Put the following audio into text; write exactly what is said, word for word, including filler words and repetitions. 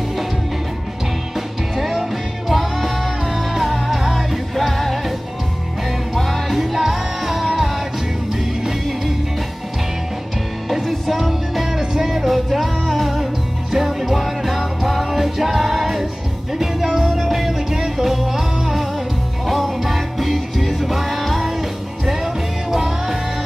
Tell me why you cried and why you lied to me. Is it something that I said or done? Tell me what and I'll apologize. If you don't, I really can't go on. All might be the tears in my eyes. Tell me why.